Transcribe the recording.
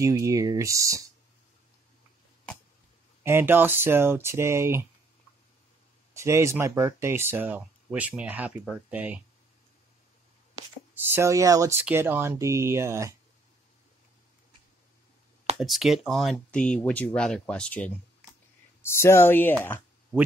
Few years. And also, today's my birthday, so wish me a happy birthday. So yeah, let's get on the Would You Rather question. So yeah, would